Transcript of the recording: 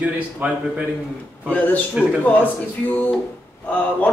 Injuries while preparing for Yeah, that's true. Because if you want